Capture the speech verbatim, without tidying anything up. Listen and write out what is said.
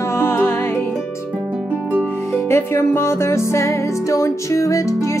If your mother says don't chew it, do you